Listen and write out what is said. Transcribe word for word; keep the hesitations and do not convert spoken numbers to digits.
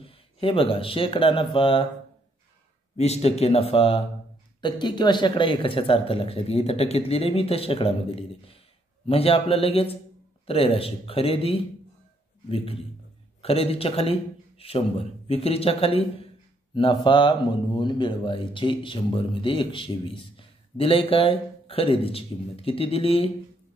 हे बघा, शेकडा नफा, वीस टक्के नफा, टक्के किंवा शेकडा एकच, याचा अर्थ लक्षात घ्या. इथं टक्केत लिहिले, मी इथं शेकडामध्ये लिहिले, म्हणजे आपलं लगेच त्रैराशिक खरेदी विक्री, खरेदीच्या खाली शंभर, विक्रीच्या खाली नफा म्हणून मिळवायचे शंभरमध्ये एकशे वीस. दिलंय काय? खरेदीची किंमत किती दिली?